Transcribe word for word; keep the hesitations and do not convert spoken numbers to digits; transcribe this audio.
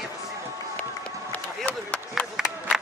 Heel de groep, heel voor Simon.